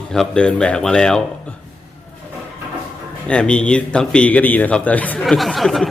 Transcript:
ครับเดินแบกมาแล้ว แหมมีอย่างนี้ทั้งปีก็ดีนะครับ